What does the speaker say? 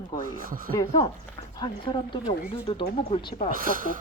거예요. 그래서 아, 이 사람 때문에 오늘도 너무 골치가 아팠고.